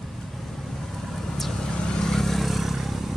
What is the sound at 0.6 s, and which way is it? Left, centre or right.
Vehicle, centre.